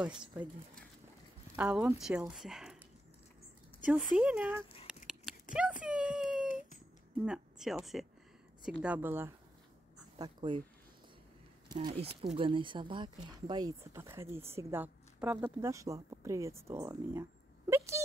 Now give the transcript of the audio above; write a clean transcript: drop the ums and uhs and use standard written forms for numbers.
Господи. А вон Челси. Челсина! Челси! No, Челси всегда была такой испуганной собакой. Боится подходить всегда. Правда, подошла, поприветствовала меня. Быки!